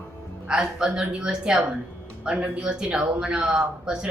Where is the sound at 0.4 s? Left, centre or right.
Centre.